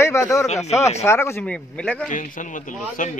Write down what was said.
सही बात है, और क्या, सारा कुछ मिलेगा, टेंशन मत लो, सब।